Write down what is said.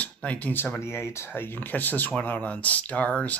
1978. You can catch this one out on Starz.